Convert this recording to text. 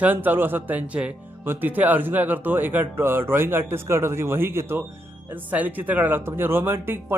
क्षण चालू असतात त्यांचे. मग तिथे अर्जुन काय करतो, एका ड्रॉइंग आर्टिस्टकडे त्याची वही घेतो आणि सायली चित्र काढायला लागतो. म्हणजे रोमॅन्टिक.